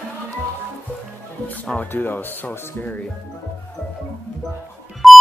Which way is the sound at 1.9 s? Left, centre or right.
Left.